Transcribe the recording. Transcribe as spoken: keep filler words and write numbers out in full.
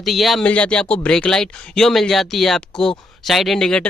ये मिल जाती है आपको ब्रेक लाइट, ये मिल जाती है आपको साइड इंडिकेटर।